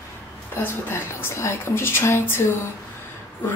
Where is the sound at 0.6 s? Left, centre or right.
Left.